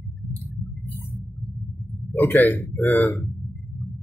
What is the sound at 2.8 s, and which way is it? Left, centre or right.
Speech, left.